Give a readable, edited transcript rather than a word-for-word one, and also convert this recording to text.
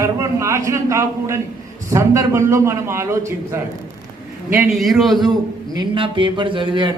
సర్వనాశనం కాకూడని సందర్భంలో మనం ఆలోచించాలి. నేను ఈరోజు నిన్న పేపర్ చదివాను.